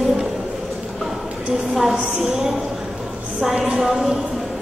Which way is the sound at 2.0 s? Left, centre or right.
Centre.